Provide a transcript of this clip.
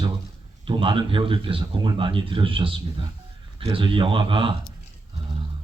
또 많은 배우들께서 공을 많이 들여주셨습니다. 그래서 이 영화가